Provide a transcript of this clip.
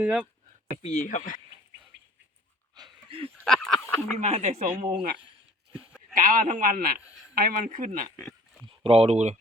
ครับปีครับ มีมาแต่2 โมงอ่ะ กะว่าทั้งวันอ่ะให้มันขึ้นอ่ะ รอดูเลย